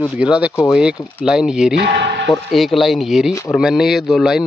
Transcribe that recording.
दूध गिर रहा। देखो एक लाइन ये रही और एक लाइन ये रही, और मैंने ये दो लाइन।